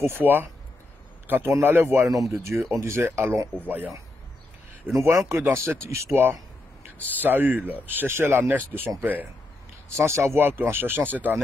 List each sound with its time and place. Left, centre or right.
0.0 s speech: right
1.2 s a sound: right
1.5 s speech: right
2.0 s speech: right
4.9 s speech: right
9.8 s speech: right